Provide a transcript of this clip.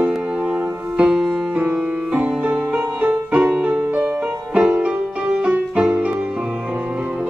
(no speech)